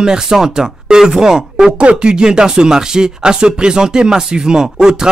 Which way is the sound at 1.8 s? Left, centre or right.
Right.